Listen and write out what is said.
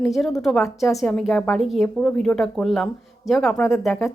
নিজেরও দুটো বাচ্চা আছে, আমি বাড়ি গিয়ে পুরো ভিডিওটা করলাম। যাই হোক, আপনাদের দেখা।